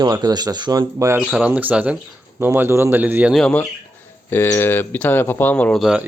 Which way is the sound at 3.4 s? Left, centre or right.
Centre.